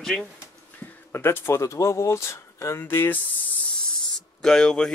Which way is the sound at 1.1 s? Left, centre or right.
Left.